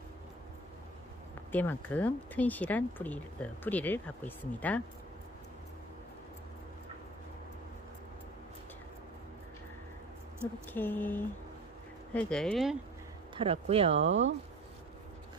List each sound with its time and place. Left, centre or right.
1.5 s speech: centre
10.7 s speech: centre
13.4 s speech: right
14.0 s speech: right